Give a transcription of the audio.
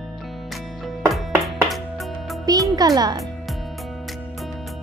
Pink color.